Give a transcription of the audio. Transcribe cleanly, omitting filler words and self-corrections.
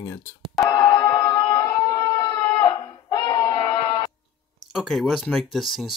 It. Okay, let's make this scene.